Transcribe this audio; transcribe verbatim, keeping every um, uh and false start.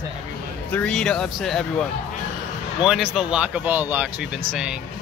Three to upset everyone. One is the lock of all locks we've been saying.